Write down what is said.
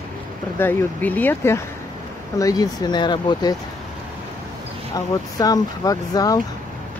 Продают билеты. Оно единственное работает. А вот сам вокзал.